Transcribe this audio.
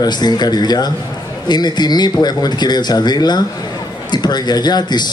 Στην Καρυδιά. Είναι τιμή που έχουμε την κυρία Τσαδίλα. Η προγιαγιά της.